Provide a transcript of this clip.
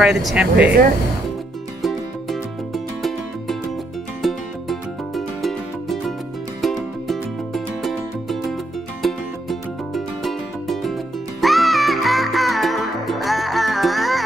Try the tempeh. What is it?